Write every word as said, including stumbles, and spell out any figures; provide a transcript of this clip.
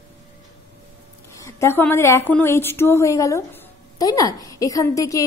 দেখো আমাদের এখনো এইচ টু হয়ে গেল, তাই না? এখান থেকে।